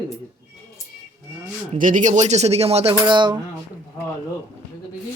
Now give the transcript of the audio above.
যেদিকে বলছে সেদিকে মাথা ঘোরাও। হ্যাঁ, ভালো। দেখি।